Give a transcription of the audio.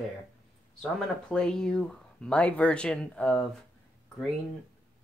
There. So I'm going to play you my version of Green.